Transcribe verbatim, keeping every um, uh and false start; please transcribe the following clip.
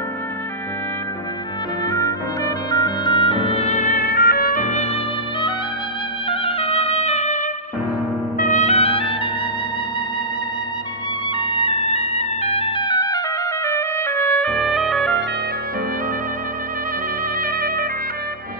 (no speech)